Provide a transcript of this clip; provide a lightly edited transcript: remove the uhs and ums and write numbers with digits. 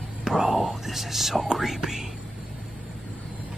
Bro, this is so creepy.